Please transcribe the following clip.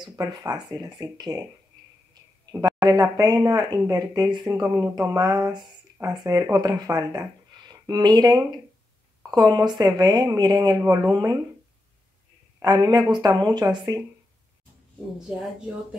Súper fácil, así que vale la pena invertir 5 minutos más hacer otra falda. Miren cómo se ve, miren el volumen. A mí me gusta mucho así. Ya yo